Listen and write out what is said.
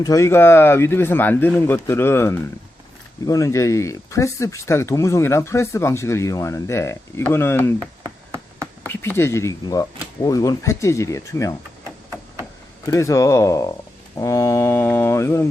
저희가 위듭에서 만드는 것들은 이거는 이제 프레스 비슷하게 도무송이란 프레스 방식을 이용하는데, 이거는 PP 재질인 거고 이거는 펫 재질이에요. 투명. 그래서 이거는